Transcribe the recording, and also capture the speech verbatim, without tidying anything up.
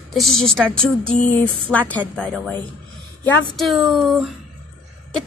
This is just a two D flathead, by the way. You have to get